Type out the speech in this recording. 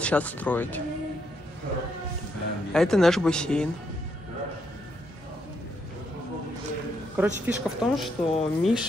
Сейчас строить. А это наш бассейн. Короче, фишка в том, что Миша